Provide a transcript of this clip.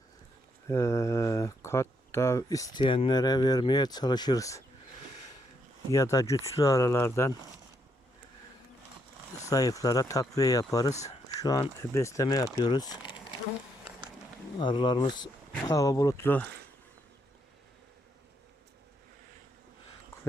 Katta isteyenlere vermeye çalışırız. Ya da güçlü arılardan zayıflara takviye yaparız. Şu an besleme yapıyoruz. Arılarımız hava bulutlu.